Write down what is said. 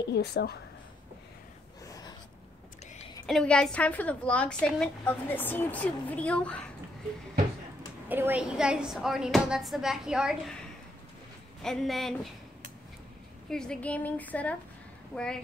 You so. Anyway, guys, time for the vlog segment of this YouTube video. Anyway, you guys already know that's the backyard. And then here's the gaming setup where I